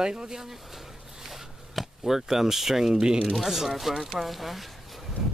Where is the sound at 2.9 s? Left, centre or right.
Centre.